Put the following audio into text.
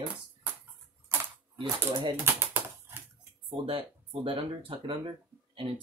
You just go ahead and fold that under, tuck it under, and